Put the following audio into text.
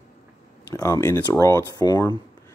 in its raw form.